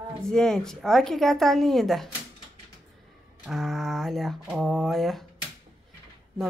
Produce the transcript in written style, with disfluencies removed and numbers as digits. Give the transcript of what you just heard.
Gente, olha que gata linda. Olha, olha.